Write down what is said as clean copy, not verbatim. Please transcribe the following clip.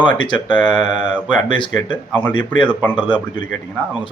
டீச்சர்கிட்ட போய் அட்வைஸ் கேட்டு அவங்கள்ட்ட எப்படி அதை பண்ணுறது அப்படின்னு சொல்லி கேட்டிங்கன்னா அவங்க.